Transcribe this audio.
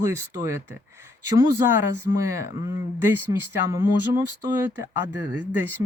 Встояти? Чому зараз ми десь місцями можемо встояти, а десь